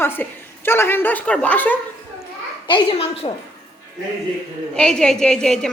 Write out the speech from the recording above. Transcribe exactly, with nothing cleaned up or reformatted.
আছে। চলো hand wash করবো, আসো। এই যে মাংস, এই যে এই যে এই যে এই যে।